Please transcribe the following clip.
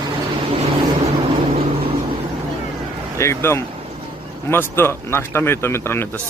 एकदम मस्त नाश्ता मिळतो मित्रांनो इथं.